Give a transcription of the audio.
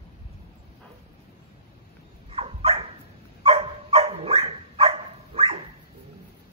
(no speech)